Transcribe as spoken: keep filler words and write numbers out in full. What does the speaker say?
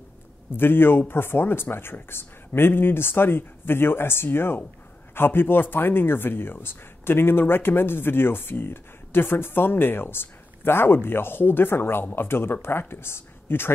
video performance metrics. Maybe you need to study video S E O, how people are finding your videos, getting in the recommended video feed, different thumbnails. That would be a whole different realm of deliberate practice. You train